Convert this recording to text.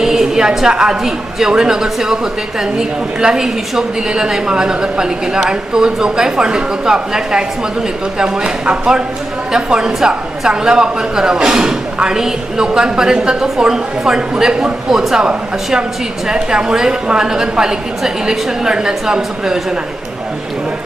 याच्या आधी जेवढे नगरसेवक होते त्यांनी कुठलाही हिशोब दिलेला नाही महानगरपालिकेला आणि तो जो काही फंड येतो तो आपल्या टॅक्समधून येतो. त्यामुळे आपण त्या फंडचा चांगला वापर करावा आणि लोकांपर्यंत तो फंड पुरेपूर पोचावा अशी आमची इच्छा आहे. त्यामुळे महानगरपालिकेचं इलेक्शन लढण्याचं आमचं प्रयोजन आहे.